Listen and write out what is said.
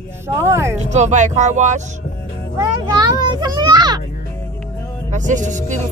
Sure. Just drove by a car wash. Coming up. My sister's screaming.